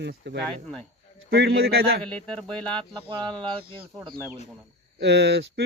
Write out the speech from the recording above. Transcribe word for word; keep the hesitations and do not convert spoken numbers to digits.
नसतं बैलाला. काहीच नाही. स्पीड मध्ये काय जा- लागले तर बैल आतला पळाला की सोडत नाही बैल कोणाला. स्पीड.